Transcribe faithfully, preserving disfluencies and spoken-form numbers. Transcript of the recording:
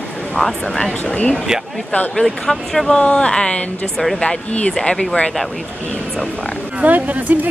Awesome, actually. Yeah. We felt really comfortable and just sort of at ease everywhere that we've been so far.